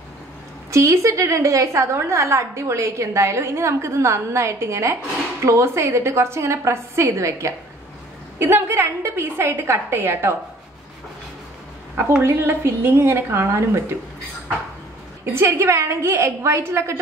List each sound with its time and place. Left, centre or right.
0.7 s a woman's voice: right
12.2 s a woman's voice: right
15.3 s a woman's voice: right